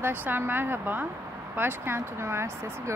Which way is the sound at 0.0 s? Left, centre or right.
Right.